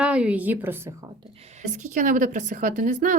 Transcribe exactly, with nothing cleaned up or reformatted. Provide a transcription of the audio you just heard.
Її просихати. Скільки вона буде просихати, не знаю.